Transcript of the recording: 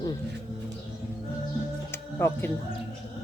รอกิน